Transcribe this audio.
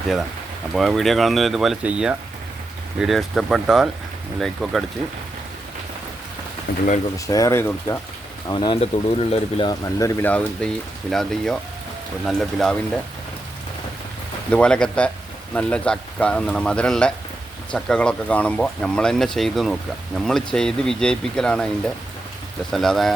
ചെയ്താണ്. അപ്പോൾ ആ വീഡിയോ കാണുന്നത് ഇതുപോലെ ചെയ്യുക. വീഡിയോ ഇഷ്ടപ്പെട്ടാൽ ലൈക്കൊക്കെ അടിച്ച് മറ്റുള്ളവർക്കൊക്കെ ഷെയർ ചെയ്ത് കൊടുക്കുക. അവനവന്റെ തൊടുവിലുള്ളൊരു നല്ലൊരു പിലാവ് തൈ, പിലാവ് തയ്യോ ഒരു നല്ല പിലാവിന്റെ ഇതുപോലൊക്കത്തെ നല്ല ചക്ക എന്താണ് മധുരമുള്ള ചക്കകളൊക്കെ കാണുമ്പോൾ നമ്മൾ തന്നെ ചെയ്ത് നോക്കുക. നമ്മൾ ചെയ്ത് വിജയിപ്പിക്കലാണ് അതിന്റെ രസം. അല്ലാതെ.